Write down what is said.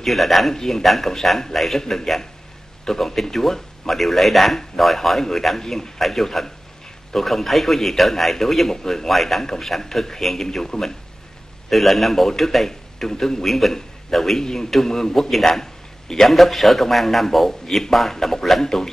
Chưa là đảng viên Đảng Cộng sản lại rất đơn giản. Tôi còn tin Chúa mà điều lệ đảng đòi hỏi người đảng viên phải vô thần. Tôi không thấy có gì trở ngại đối với một người ngoài Đảng Cộng sản thực hiện nhiệm vụ của mình. Tư lệnh Nam Bộ trước đây, Trung tướng Nguyễn Bình là ủy viên Trung ương Quốc dân Đảng, Giám đốc Sở Công an Nam Bộ Diệp Ba là một lãnh tụ.